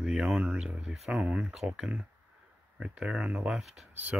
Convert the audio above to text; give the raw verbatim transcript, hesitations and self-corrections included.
The owners of the phone, Culkin, right there on the left. So.